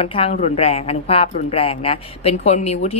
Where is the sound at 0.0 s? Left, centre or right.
Left.